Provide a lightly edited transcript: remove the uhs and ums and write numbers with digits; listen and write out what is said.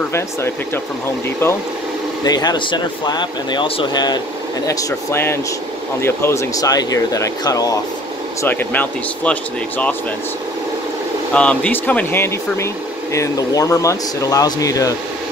Vents that I picked up from Home Depot. They had a center flap and they also had an extra flange on the opposing side here that I cut off so I could mount these flush to the exhaust vents. These come in handy for me in the warmer months. It allows me to